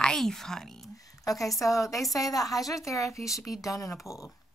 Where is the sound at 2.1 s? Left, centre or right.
Left.